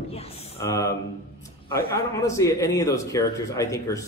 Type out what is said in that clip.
Yes. I honestly, any of those characters I think are